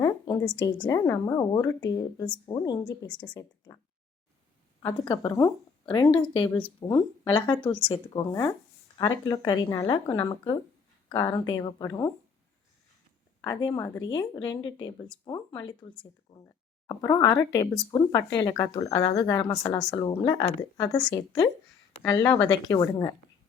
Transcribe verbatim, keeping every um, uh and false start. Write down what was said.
இந்த ஸ்டேஜில் நம்ம ஒரு டேபிள் ஸ்பூன் இஞ்சி பேஸ்ட்டை சேர்த்துக்கலாம். அதுக்கப்புறம் ரெண்டு டேபிள் ஸ்பூன் மிளகாய்த்தூள் சேர்த்துக்கோங்க. அரை கிலோ கறினால் நமக்கு காரம் தேவைப்படும். அதே மாதிரியே ரெண்டு டேபிள் ஸ்பூன் மல்லித்தூள் சேர்த்துக்கோங்க. அப்புறம் அரை டேபிள் ஸ்பூன் பட்டை ஏலக்காய் தூள், அதாவது கரம் மசாலா சொல்லுவோம்ல அது, அதை சேர்த்து நல்லா வதக்கி விடுங்க.